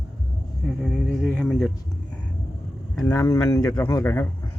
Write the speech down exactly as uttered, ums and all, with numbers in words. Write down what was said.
ให้มันหยด ให้น้ำมันหยดระเหยกันครับ